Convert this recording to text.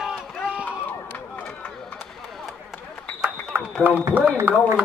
Complete over the